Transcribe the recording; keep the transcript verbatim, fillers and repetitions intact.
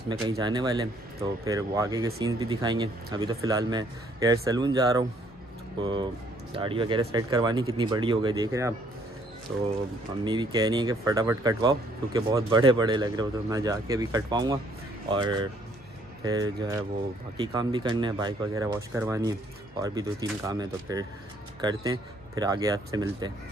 में कहीं जाने वाले हैं, तो फिर वो आगे के सीन्स भी दिखाएंगे। अभी तो फ़िलहाल मैं हेयर सैलून जा रहा हूँ, तो दाढ़ी वगैरह सेट करवानी, कितनी बड़ी हो गई देख रहे हैं आप। तो मम्मी भी कह रही है कि फटाफट कटवाओ क्योंकि बहुत बड़े बड़े लग रहे हो, तो मैं जाके अभी कटवाऊँगा और फिर जो है वो बाकी काम भी करने हैं, बाइक वगैरह वॉश करवानी है और भी दो तीन काम है, तो फिर करते हैं, फिर आगे आपसे मिलते हैं।